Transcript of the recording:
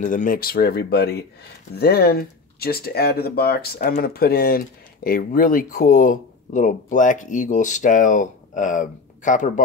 Into the mix for everybody. Then, just to add to the box, I'm going to put in a really cool little Black Eagle style copper bar.